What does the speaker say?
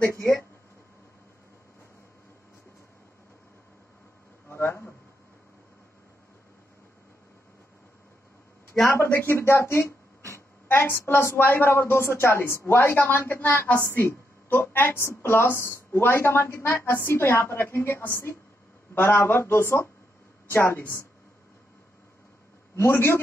देखिए यहाँ पर देखिए विद्यार्थी, x plus Y बराबर 240, y का मान कितना है 80, तो x plus Y का मान कितना है 80, तो यहाँ पर रखेंगे 80 बराबर 240। मुर्गियों।